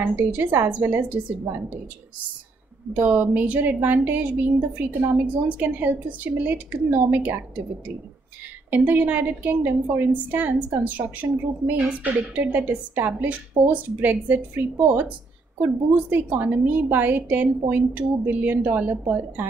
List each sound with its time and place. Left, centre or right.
0.0 s a woman's voice: right
2.9 s a woman's voice: right
8.6 s a woman's voice: right
16.1 s a woman's voice: right